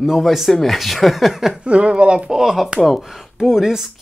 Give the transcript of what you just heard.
Não vai ser média. Você vai falar, pô, Rafão, por isso.